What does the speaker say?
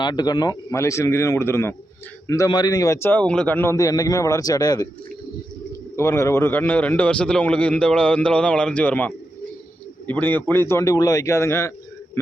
நாட்டுக்கண்ணும் Malaysian கிரீனும் கொடுத்துருந்தோம். இந்த மாதிரி நீங்கள் வச்சா உங்களுக்கு கன்று வந்து என்றைக்குமே வளர்ச்சி அடையாது. பாருங்க, ஒரு கன்று 2 வருஷத்தில் உங்களுக்கு இந்த அளவு தான் வளர்ச்சி வருமா? இப்படி நீங்கள் குழி தோண்டி உள்ளே வைக்காதுங்க.